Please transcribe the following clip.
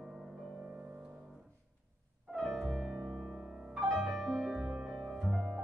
(no speech)